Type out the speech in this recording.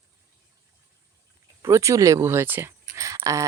প্রচুর লেবু হয়েছে।